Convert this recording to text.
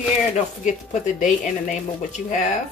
Here, don't forget to put the date and the name of what you have.